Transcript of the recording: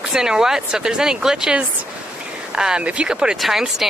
in or what. So if there's any glitches, if you could put a timestamp.